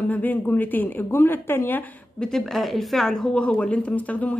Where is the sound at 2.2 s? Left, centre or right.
Centre.